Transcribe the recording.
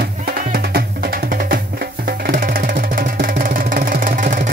(no speech)